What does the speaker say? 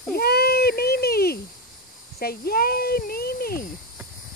Yay, Mimi! Say, yay, Mimi!